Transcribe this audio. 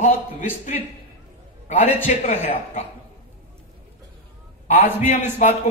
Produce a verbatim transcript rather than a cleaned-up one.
बहुत विस्तृत कार्य क्षेत्र है आपका। आज भी हम इस बात को।